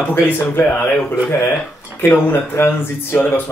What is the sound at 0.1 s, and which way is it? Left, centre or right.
Speech, left.